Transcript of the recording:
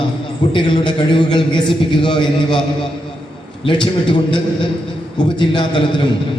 കുട്ടികളുടെ കഴിവുകൾ വികസിപ്പിക്കുക എന്നിവ ലക്ഷ്യമിട്ടുകൊണ്ട് ഉപജില്ലാ തലത്തിലും.